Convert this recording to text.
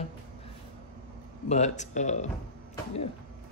But yeah.